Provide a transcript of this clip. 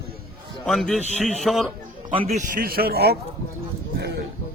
On the seashore of.